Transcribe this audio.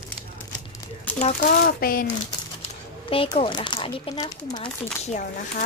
แล้วก็เป็น เปโกะนะคะ อันนี้เป็นหน้าคูม้าสีเขียวนะคะ